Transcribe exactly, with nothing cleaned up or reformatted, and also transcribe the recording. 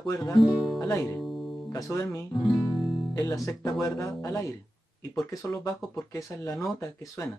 Cuerda al aire. Caso del mi, es la sexta cuerda al aire. ¿Y por qué son los bajos? Porque esa es la nota que suena.